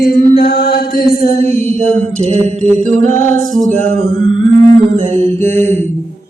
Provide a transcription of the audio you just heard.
ജന്നാത്ത് സഹിതം ചേർത്ത് തുണാ സുഖമൊന്നു നൽക്.